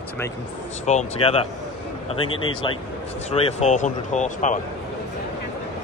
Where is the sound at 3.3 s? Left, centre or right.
Left.